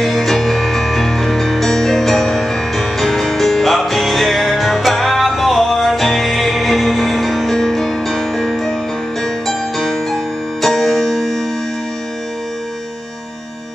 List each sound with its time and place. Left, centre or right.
0.0 s music: centre